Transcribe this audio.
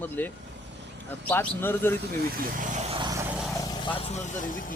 मधले 5 नर जरी तुम्ही विकले, 5 नर जरी विकले.